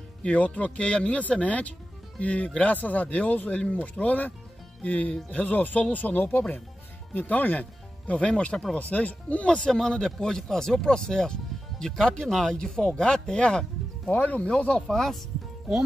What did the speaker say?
E eu troquei a minha semente e graças a Deus ele me mostrou, né? E solucionou o problema. Então, gente, eu venho mostrar para vocês, uma semana depois de fazer o processo de capinar e de folgar a terra, olha os meus alfaces como